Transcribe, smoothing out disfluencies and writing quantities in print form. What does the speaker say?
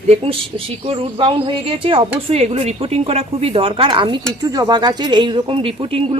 দেখুন শিকড় root bound হয়ে গেছে। অবশ্যই এগুলো রিপোর্টিং করা খুবই দরকার। আমি কিছু জবা গাছের এইরকম রিপোর্টিংগুলো।